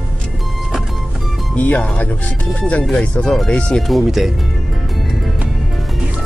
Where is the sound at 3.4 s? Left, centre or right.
Centre.